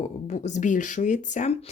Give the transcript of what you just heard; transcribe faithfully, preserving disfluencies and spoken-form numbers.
Збільшується.